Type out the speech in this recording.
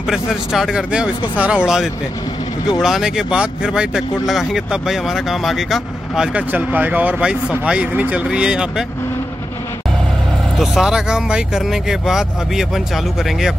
Compressor start करते हैं और इसको सारा उड़ा देते हैं, क्योंकि उड़ाने के बाद फिर भाई टेक कोट लगाएंगे तब भाई हमारा काम आगे का आज का चल पाएगा। और भाई सफाई इतनी चल रही है यहाँ पे। तो सारा काम भाई करने के बाद अभी अपन चालू करेंगे।